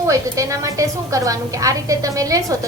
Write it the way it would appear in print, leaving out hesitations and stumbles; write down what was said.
હોય તો તેના માટે શું કરવાનું કે આ રીતે તમે લેશો તો.